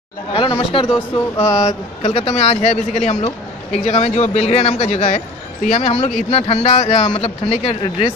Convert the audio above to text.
Hello नमस्कार दोस्तों, कलकत्ता में आज है बेसिकली हम लोग एक जगह में जो बेलघरिया नाम का जगह है। तो यहाँ में हम लोग इतना ठंडा मतलब ठंडे का ड्रेस।